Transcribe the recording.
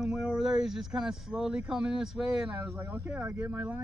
Way over there, he's just kind of slowly coming this way, and I was like, okay, I get my line.